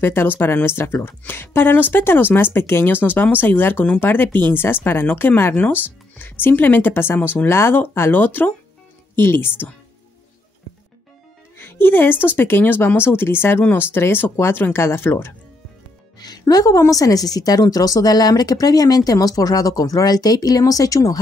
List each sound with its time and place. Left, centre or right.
0.0 s speech: left
7.2 s speech: left
7.4 s speech: left
11.5 s speech: left
16.3 s a woman's voice: left